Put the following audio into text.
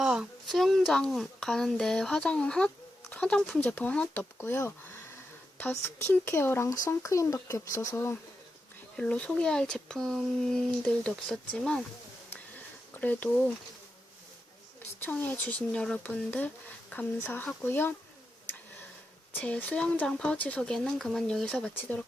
수영장 가는데 화장품 제품 하나도 없고요. 다 스킨케어랑 선크림밖에 없어서 별로 소개할 제품들도 없었지만 그래도 시청해주신 여러분들 감사하고요. 제 수영장 파우치 소개는 그만 여기서 마치도록.